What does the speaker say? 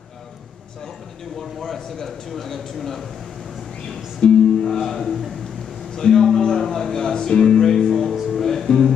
So I'm hoping to do one more. I still got a tune. I got a tune up. So y'all know that I'm like super grateful, right?